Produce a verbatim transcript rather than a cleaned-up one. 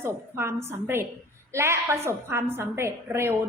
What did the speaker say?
สบความสำเร็จ และประสบความสำเร็จเร็ว